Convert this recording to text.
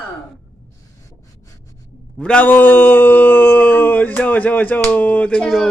Bravo! Ciao, ciao, ciao, Temino.